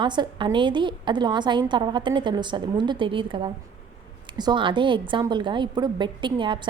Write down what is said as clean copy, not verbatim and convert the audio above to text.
అనేది అది లాస్ అయిన తర్వాతనే తెలుస్తుంది, ముందు తెలియదు కదా. సో అదే ఎగ్జాంపుల్గా ఇప్పుడు బెట్టింగ్ యాప్స్.